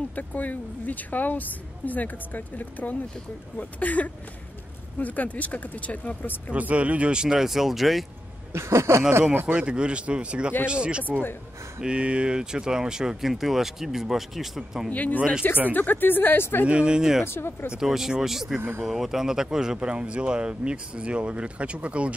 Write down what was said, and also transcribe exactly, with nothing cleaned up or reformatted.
Такой beach house, не знаю, как сказать, электронный такой, вот. Музыкант, видишь, как отвечает на вопросы про Просто люди очень нравится L J. Она дома ходит и говорит, что всегда хочет Я его сишку. Косплею. И что-то там еще кенты, ложки, без башки, что-то там. Я не знаю, тексты только ты знаешь, поэтому Не-не-не. Большой вопрос. Это очень-очень стыдно было. Вот она такой же прям взяла микс, сделала, говорит, хочу как L J.